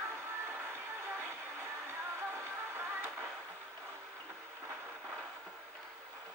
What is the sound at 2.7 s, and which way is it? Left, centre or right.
Music, right.